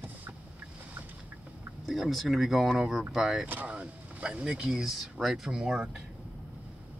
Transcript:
I think I'm just going to be going over by Nikki's right from work.